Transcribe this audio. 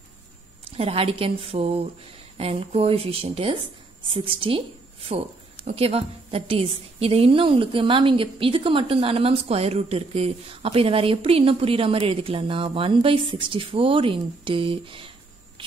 Radicand 4 and coefficient is 64. ஓகேவா? That is, இதை இன்னும் உங்களுக்கு மேம் இங்கே இதுக்கு மட்டும் தானே ma'am square root இருக்கு, அப்போ இதை வேற எப்படி இன்னும் புரியுற மாதிரி எழுதிக்கலாம்னா 1 by 64 into.